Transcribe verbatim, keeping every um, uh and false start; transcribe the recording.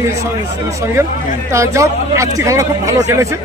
সঙ্গে। তা যাক, আজকে খেলাটা খুব ভালো খেলেছে।